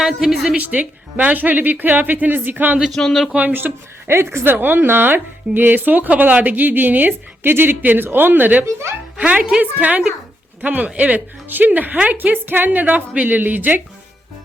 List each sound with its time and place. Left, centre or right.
0.0 s a woman's voice: centre
0.5 s speech: right
2.9 s speech: centre
3.3 s speech: right
4.2 s speech: right
4.5 s speech: right
8.6 s speech: right
9.1 s speech: right
12.8 s a man's voice: right
13.2 s speech: right